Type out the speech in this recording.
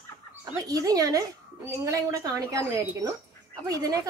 അപ്പൊ ഇത് ഞാൻ നിങ്ങളെയും കൂടെ കാണിക്കാമെന്ന് വിചാരിക്കുന്നു. അപ്പൊ ഇതിനെ.